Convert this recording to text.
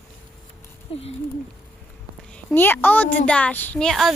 Nie oddasz, nie oddasz.